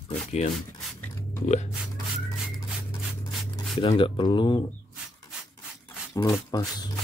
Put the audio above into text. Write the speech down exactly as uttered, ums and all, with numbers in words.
Bagian buah. Kita nggak perlu melepas.